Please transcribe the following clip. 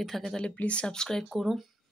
থাকে তাহলে please subscribe করো।